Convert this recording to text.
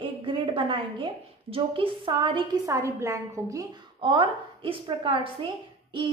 एक ग्रिड बनाएंगे जो कि सारी की सारी ब्लैंक होगी और इस प्रकार से।